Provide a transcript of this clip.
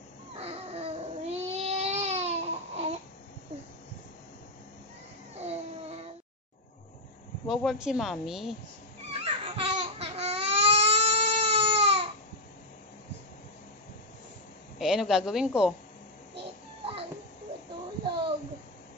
Wo-work si Mami. Eh, ano gagawin ko? Dito lang tutulog.